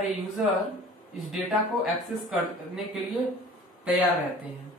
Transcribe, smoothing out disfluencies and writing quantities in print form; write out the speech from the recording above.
User इस data को access करने के लिए तैयार रहते हैं।